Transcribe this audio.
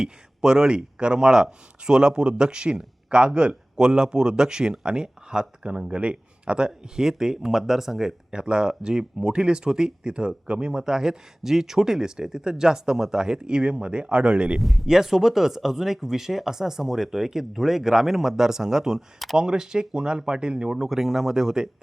परळी, करमाळा, सोलापूर दक्षिण, कागल, कोल्हापूर दक्षिण आणि हातकणंगले. आता हे ते मतदारसंघ आहेत. यातला जी मोठी लिस्ट होती तिथं कमी मतं आहेत, जी छोटी लिस्ट आहे तिथं जास्त मतं आहेत EVMमध्ये आढळलेली. यासोबतच अजून एक विषय असा समोर येतोय की धुळे ग्रामीण मतदारसंघातून काँग्रेसचे कुणाल पाटील निवडणूक रिंगणामध्ये होते.